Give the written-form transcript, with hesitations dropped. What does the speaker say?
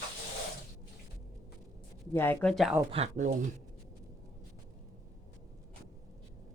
ยายก็จะเอาผักลง